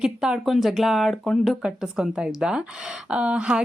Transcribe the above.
ಕಿತ್ತಾಡ್ಕೊಂಡು ಜಗಳ ಆಡ್ಕೊಂಡು ಕಟ್ಟಿಸ್ಕೊತಾ ಇದ್ದ. ಹಾಗೆ.